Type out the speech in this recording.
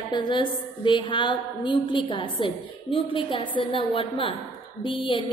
Possess, they have nucleic acid. Nucleic acid now what ma? DNA.